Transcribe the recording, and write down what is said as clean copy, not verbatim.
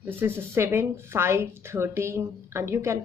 This is a 7, 5, 13, and you can